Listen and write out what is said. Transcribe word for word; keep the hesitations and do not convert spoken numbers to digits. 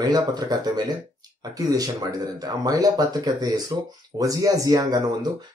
ಮಹಿಳಾ ಪತ್ರಕರ್ತೆ ಮೇಲೆ ಅಕ್ಯೂಸೇಷನ್ ಮಾಡಿದಾರಂತೆ. ಆ ಮಹಿಳಾ ಪತ್ರಕರ್ತೆ ಹೆಸರು ವಜಿಯಾ ಜಿಯಾಂಗ್ ಅನ್ನೋ ಒಂದು.